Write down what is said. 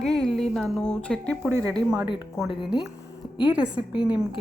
ಹಾಗೆ ಇಲ್ಲಿ ನಾನು ಚಟ್ನಿ ಪುಡಿ ರೆಡಿ ಮಾಡಿ ಇಟ್ಕೊಂಡಿದ್ದೀನಿ. ಈ ರೆಸಿಪಿ ನಿಮಗೆ.